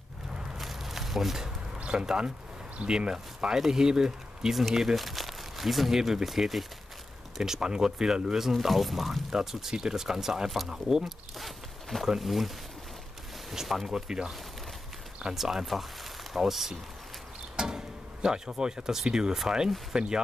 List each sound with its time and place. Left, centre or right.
0.6 s a sound: centre
1.8 s speech: right
8.5 s speech: centre
11.1 s zipper: centre
12.2 s speech: centre
15.3 s speech: centre